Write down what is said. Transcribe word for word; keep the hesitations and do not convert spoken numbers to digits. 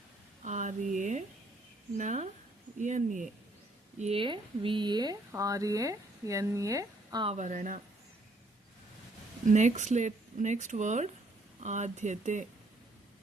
R A ನ N A A V A R A N A ಆವರಣ. Next let next word ಆದ್ಯತೆ.